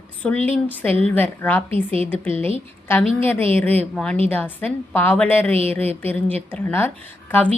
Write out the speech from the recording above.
சொல்லின் செல்வர் ரா. பி. சேதுப்பிள்ளை, கவிஞரேறு வாணிதாசன், பாவலரேறு பெருஞ்சித்திரனார், கவி.